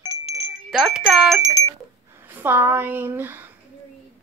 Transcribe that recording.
Duck, duck. Fine.